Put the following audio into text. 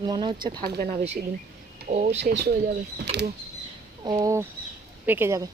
মনে হচ্ছে থাকবে না বেশি দিন, ও শেষ হয়ে যাবে পুরো, ও পেকে যাবে।